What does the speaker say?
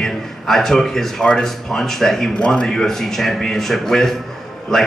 I took his hardest punch that he won the UFC championship with, like.